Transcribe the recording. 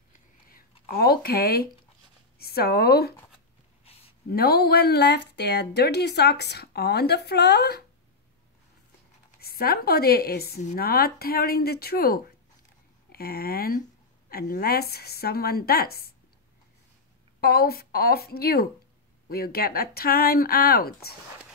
Okay, so no one left their dirty socks on the floor? Somebody is not telling the truth, and unless someone does, both of you will get a time out.